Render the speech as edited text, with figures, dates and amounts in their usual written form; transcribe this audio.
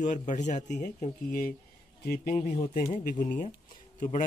ओर बढ़ जाती है, क्योंकि ये क्रीपिंग भी होते हैं बेगोनिया, तो बड़ा।